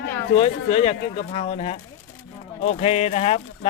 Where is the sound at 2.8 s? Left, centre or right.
Left.